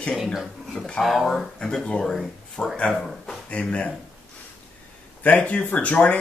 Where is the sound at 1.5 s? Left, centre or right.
Centre.